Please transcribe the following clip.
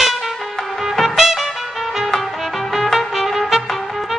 (no speech)